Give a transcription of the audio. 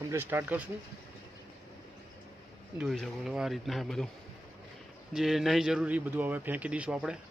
Complete start કરશું. જોઈ શકો છો, આ રીતના બધું જે નહીં જરૂરી બધું હવે ફેંકી દઈશું આપણે.